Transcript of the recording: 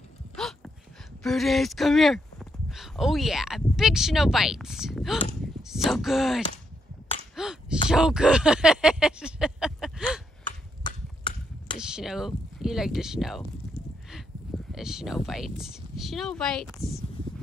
Brutus, come here. Oh yeah, big snow bites. So good. So good. The snow. You like the snow. The snow bites. Snow bites.